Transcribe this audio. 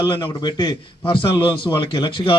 అని ఒకటి పెట్టి పర్సనల్ లోన్స్ వాళ్ళకి లక్షగా.